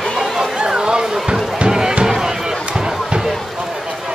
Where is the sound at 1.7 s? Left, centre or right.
Right.